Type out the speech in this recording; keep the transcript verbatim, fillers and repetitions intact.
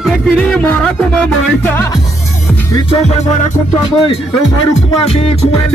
Preferi morar com mamãe. Então vai morar com tua mãe, eu moro com a mim, com L.